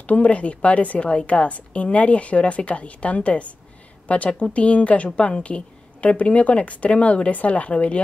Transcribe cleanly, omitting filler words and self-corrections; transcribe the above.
Costumbres dispares y radicadas en áreas geográficas distantes, Pachacuti Inca Yupanqui reprimió con extrema dureza las rebeliones.